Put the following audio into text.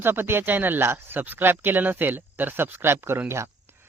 उचापती या चॅनलला सबस्क्राईब केलं नसेल तर सबस्क्राईब करून घ्या.